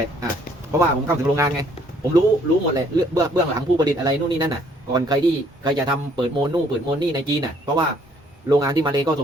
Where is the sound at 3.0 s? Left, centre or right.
Centre.